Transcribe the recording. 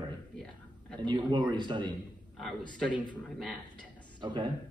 Yeah. And what were you studying? I was studying for my math test. Okay.